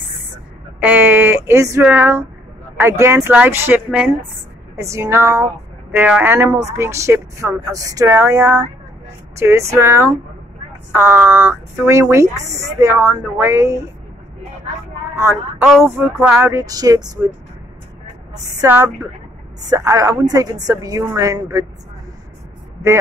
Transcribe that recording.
Israel against live shipments. As you know, there are animals being shipped from Australia to Israel. 3 weeks they're on the way on overcrowded ships with I wouldn't say even subhuman, but they